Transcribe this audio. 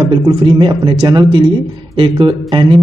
बिल्कुल फ्री में अपने चैनल के लिए एक एनिमे।